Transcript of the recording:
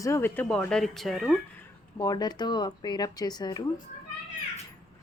With border ఇచ్చారు. బార్డర్తో pair up చేశారు.